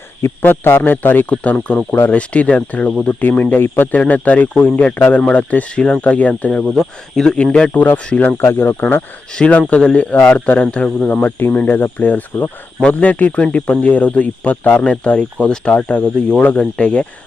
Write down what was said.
26ನೇ ತಾರೀಕು ತನಕನೂ ಕೂಡ ರೆಸ್ಟ್ ಇದೆ ಅಂತ ಹೇಳ್ಬೋದು ಟೀಮ್ ಇಂಡಿಯಾ. 22ನೇ ತಾರೀಕು ಇಂಡಿಯಾ ಟ್ರಾವೆಲ್ ಮಾಡುತ್ತೆ ಶ್ರೀಲಂಕಾಗೆ ಅಂತ ಹೇಳ್ಬೋದು. ಇದು India tour of Sri Lanka ಆಗಿರೋ ಕಾರಣ ಶ್ರೀಲಂಕಾದಲ್ಲಿ ಆಡ್ತಾರೆ ಅಂತ ಹೇಳ್ಬೋದು ನಮ್ಮ ಟೀಮ್ ಇಂಡಿಯಾದ ಪ್ಲೇಯರ್ಸ್ಗಳು. ಮೊದಲನೇ T20 ಪಂದ್ಯ ಇರೋದು 26ನೇ ತಾರೀಕು. ಅದು ಸ್ಟಾರ್ಟ್ ಆಗೋದು 7 ಗಂಟೆಗೆ.